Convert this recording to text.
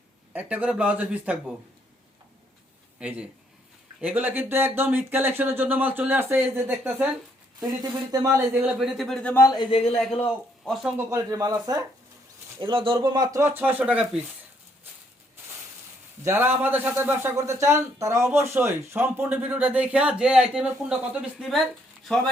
একটা করে ব্লাউজের পিস থাকবো। এই যে এগুলো কিন্তু একদম ঈদ কালেকশনের জন্য মাল চলে আসছে। এই যে দেখতেছেন পিড়িতে পিড়িতে মাল, এই যেগুলো পিড়িতে পিড়িতে মাল, এই যেগুলো এগুলো অসংখ্য কোয়ালিটির মাল আছে। এগুলো ধরবো মাত্র 600 টাকা পিস। যারা আমাদের সাথে ব্যবসা করতে চান তারা অবশ্যই সম্পূর্ণ ভিডিওটা দেখে যে আইটেমের কোনটা কত পিস নেবেন সবাই।